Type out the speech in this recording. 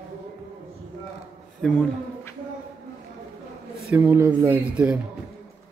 שימו לב להבדל.